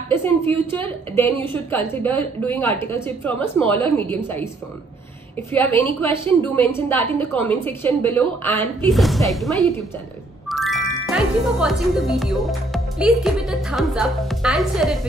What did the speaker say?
In future, then you should consider doing articleship from a small or medium sized firm. If you have any question, do mention that in the comment section below and please subscribe to my YouTube channel. Thank you for watching the video. Please give it a thumbs up and share it with